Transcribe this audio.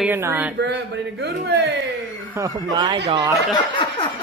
You're not. Bruh, but in a good way. Oh my God.